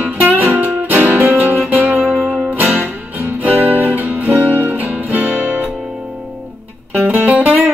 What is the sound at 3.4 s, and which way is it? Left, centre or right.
Music, right.